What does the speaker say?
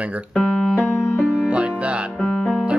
Finger. Like that. I